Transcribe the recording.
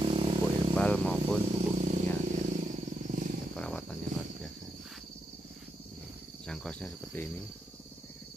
Pupuk herbal maupun pupuk kimia ya. Ya, perawatannya luar biasa. Jangkosnya seperti ini.